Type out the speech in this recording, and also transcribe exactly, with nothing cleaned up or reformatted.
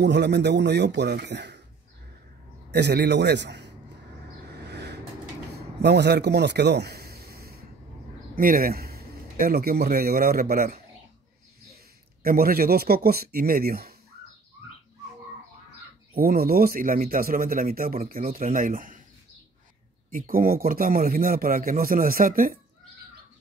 Uno, solamente uno yo, porque es el hilo grueso. Vamos a ver cómo nos quedó. Mire, es lo que hemos logrado reparar. Hemos hecho dos cocos y medio. Uno, dos y la mitad, solamente la mitad porque el otro es nylon. Y cómo cortamos al final para que no se nos desate.